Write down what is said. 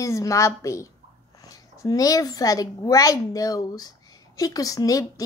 Smappee. Sniff had a great nose. He could sniff the